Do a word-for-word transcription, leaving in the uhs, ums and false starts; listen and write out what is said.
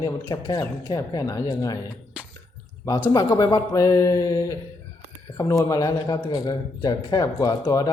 เนี่ยมันแคบแคบมันแคบแค่ไหนยังไง บ่าวสมบัติก็ไปวัดไป คำนวณมาแล้วนะครับจะแคบกว่าตัว